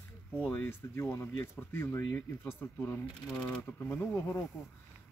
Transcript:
Поле і стадіон — об'єкт спортивної інфраструктури, тобто минулого року.